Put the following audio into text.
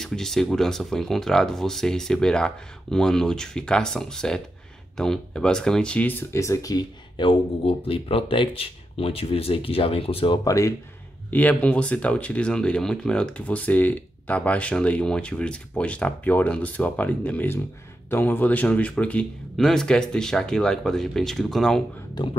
De segurança foi encontrado, você receberá uma notificação, certo? Então é basicamente isso. Esse aqui é o Google Play Protect, um antivírus aí que já vem com o seu aparelho, e é bom você estar utilizando ele, é muito melhor do que você tá baixando aí um antivírus que pode estar piorando o seu aparelho, não é mesmo? Então eu vou deixando o vídeo por aqui. Não esquece de deixar aquele like para dar de frente aqui do canal. Então.